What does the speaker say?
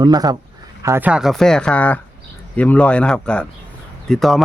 นุนนะครับค่าชากาแฟค่าเอ็มลอยนะครับก็ ติดต่อมา